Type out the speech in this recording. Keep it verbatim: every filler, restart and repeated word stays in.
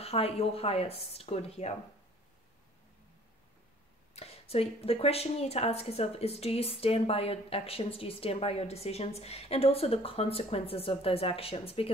High, your highest good here. So the question you need to ask yourself is, do you stand by your actions? Do you stand by your decisions? And also the consequences of those actions? Because